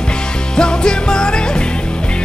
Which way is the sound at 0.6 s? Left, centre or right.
Left.